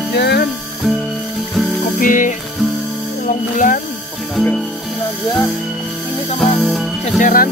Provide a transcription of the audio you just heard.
Kopi Long Bulan, Kopi naga. Kopi naga. Ini sama ceceran.